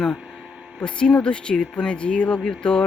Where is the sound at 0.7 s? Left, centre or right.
Left.